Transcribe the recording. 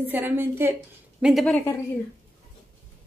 Sinceramente, vente para acá, Regina.